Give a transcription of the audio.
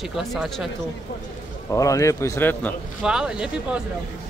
Glasača tu. Hvala vam lijepo i sretno. Hvala, lijepi pozdrav.